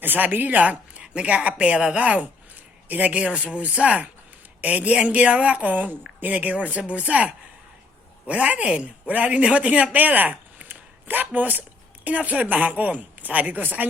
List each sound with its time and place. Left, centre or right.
0.0 s a woman's voice: right